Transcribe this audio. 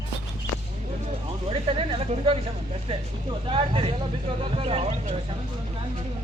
ಅವ್ನು ಹೊಡಿತಾನೆ, ನೆಲಕ್ಕೆ ಬಿದ್ದೋಗಿ ಶಮಂತ್ ಅಷ್ಟೇ. ಬಿದ್ದು ಒದ್ದಾಡ್ತೀರಿ. ಶಮಂತ್ ಒಂದು ಪ್ಲಾನ್ ಮಾಡಿ.